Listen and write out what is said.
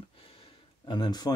And then finally,